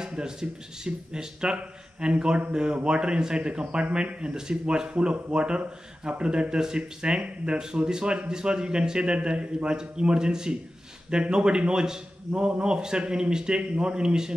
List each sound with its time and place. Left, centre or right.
0.0 s speech: centre